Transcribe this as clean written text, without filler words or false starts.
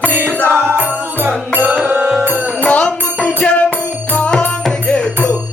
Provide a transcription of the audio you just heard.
सुगंध. नाम तुझे मुखान घेतो.